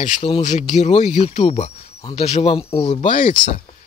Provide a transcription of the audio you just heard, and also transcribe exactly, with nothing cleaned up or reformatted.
Что он уже герой Ютуба. Он даже вам улыбается.